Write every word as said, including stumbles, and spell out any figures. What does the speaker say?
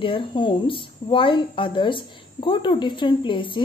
Their homes while others go to different places.